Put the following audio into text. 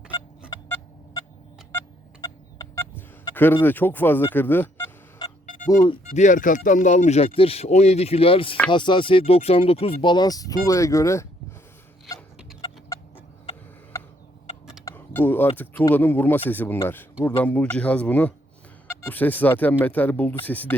Kırdı. Çok fazla kırdı. Bu diğer kattan da almayacaktır. 17 kHz, hassasiyet 99, balans tuğlaya göre. Bu artık tuğlanın vurma sesi bunlar. Buradan bu cihaz bunu. Bu ses zaten metal buldu sesi değil.